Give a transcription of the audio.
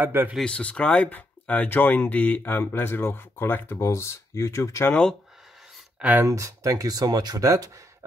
Please subscribe, join the Leslie Collectables YouTube channel, and thank you so much for that.